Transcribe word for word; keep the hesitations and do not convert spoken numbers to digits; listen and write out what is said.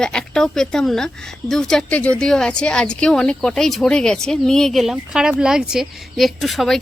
একটাও পেতাম না, দু চারটে যদিও আছে, আজকেও অনেক কটাই ঝরে গেছে, নিয়ে গেলাম। খারাপ লাগছে যে একটু সবাই।